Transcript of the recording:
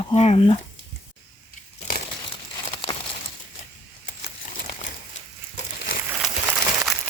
งามเนาะ